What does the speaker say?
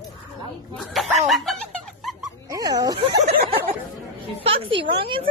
Oh. Ew. Foxy, wrong answer.